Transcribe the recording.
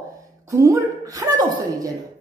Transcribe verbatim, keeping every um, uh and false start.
국물 하나도 없어요, 이제는.